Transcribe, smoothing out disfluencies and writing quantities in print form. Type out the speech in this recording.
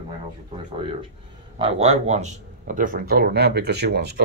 In my house for 25 years. My wife wants a different color now because she wants color.